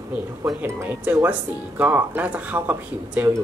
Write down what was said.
นี่ทุกคนเห็นไหมเจลว่าสีก็น่าจะเข้ากับผิวเจลอยู่